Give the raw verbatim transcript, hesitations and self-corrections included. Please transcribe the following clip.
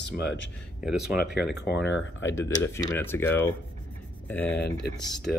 Smudge. You know, this one up here in the corner, I did it a few minutes ago, and it's still